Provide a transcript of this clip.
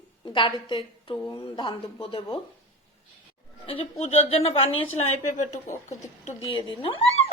গাড়িতে একটু ধান দুব্য দেবো। এই যে পুজোর জন্য বানিয়েছিলাম এই পেঁপেটুকু ওকে একটু দিয়ে দিই। না।